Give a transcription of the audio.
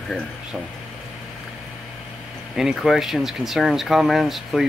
Here. So any questions, concerns, comments, please.